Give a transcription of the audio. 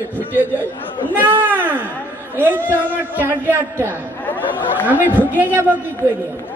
ফুটে যায়। না, এই তো আমার চার্জারটা, আমি ফুটে যাব কি করে?